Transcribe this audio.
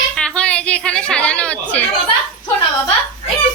এখন এই যে এখানে সাজানো হচ্ছে। বাবা, শোনা বাবা।